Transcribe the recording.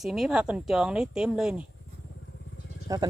สิมีผักกันจองได้เต็มเลยนี่ ผักกัน